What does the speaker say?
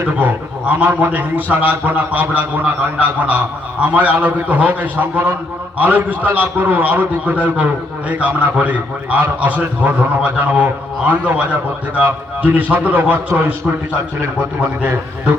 দেবো। আমার মধ্যে হিংসা রাখবো না, পাপ রাখবো না, গালি রাখবো না। আমার আলোকিত হোক এই সংগঠন, আলোক বিস্তার লাভ করুক, আরো দীর্ঘদায়ী করুক, এই কামনা করি। আর অশেষ ধন্যবাদ জানাবো আনন্দবাজার পত্রিকা, যিনি 17 বছর স্কুল টিচার ছিলেন প্রতিবন্ধীদের।